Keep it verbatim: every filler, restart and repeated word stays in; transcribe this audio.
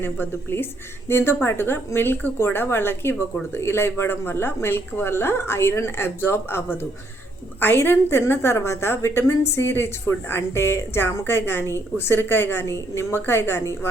ఇవ్వద్దు ప్లీజ్. దీంతో పాటుగా మిల్క్ కూడా వాళ్ళకి ఇవ్వకూడదు. ఇలా ఇవ్వడం వల్ల మిల్క్ వల్ల ఐరన్ అబ్జార్బ్ అవ్వదు. ఐరన్ తిన్న తర్వాత vitamin C rich food అంటే జామకాయ కానీ, ఉసిరికాయ కానీ, నిమ్మకాయ కానీ.